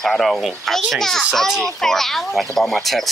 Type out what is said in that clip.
I change the subject, or like about my tattoo.